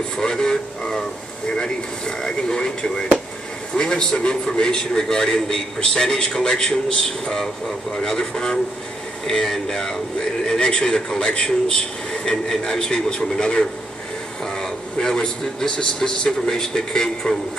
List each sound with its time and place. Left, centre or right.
0.2 s a man's voice: centre